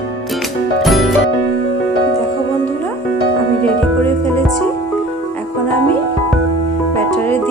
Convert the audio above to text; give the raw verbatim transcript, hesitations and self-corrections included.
দেখো বন্ধুরা, আমি রেডি করে ফেলেছি। এখন আমি ব্যাটারে।